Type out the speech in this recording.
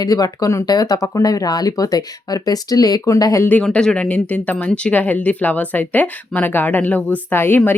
పట్టుకొని ఉంటాయో తప్పకుండా అవి రాలిపోతాయి. మరి పెస్ట్ లేకుండా హెల్తీగా ఉంటే చూడండి ఇంత ఇంత మంచిగా హెల్తీ ఫ్లవర్స్ అయితే మన గార్డెన్లో పూస్తాయి. మరి.